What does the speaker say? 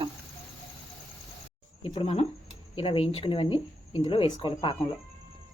ఇప్పుడు మనం ఇలా వేయించుకునేవన్నీ ఇందులో వేసుకోవాలి పాకంలో.